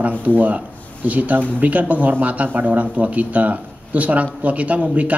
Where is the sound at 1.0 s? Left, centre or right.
Right.